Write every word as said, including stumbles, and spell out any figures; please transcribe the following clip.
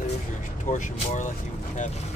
There's your torsion bar like you have.